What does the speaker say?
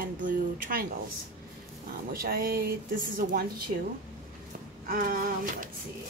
And blue triangles, this is a 1 to 2. Let's see.